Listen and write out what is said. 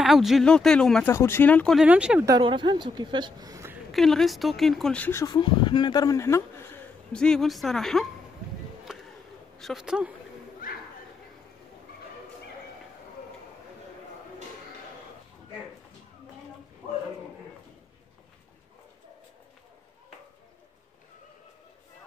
عاود تجي l'hôtel وما تاخذش l'alcool، ماشي بالضرورة، فهمتوا كيفاش؟ كاين ال resto، كاين كلشي. شوفوا النظر من هنا مزيون الصراحة، شفتوا؟